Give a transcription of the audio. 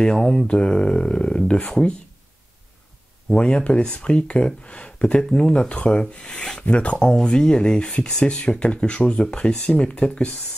Géante de fruits. Vous voyez un peu l'esprit que peut-être nous, notre envie, elle est fixée sur quelque chose de précis, mais peut-être que